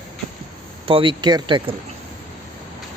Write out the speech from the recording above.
Pavi care taker.